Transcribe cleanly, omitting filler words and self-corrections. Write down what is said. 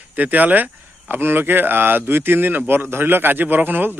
তেতিয়াহ'লে আপোনালোকে 2-3 দিন, ধৰি লওক আজি বৰষুণ হ'ল।